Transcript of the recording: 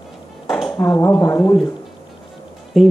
Ah lá o barulho. Vem.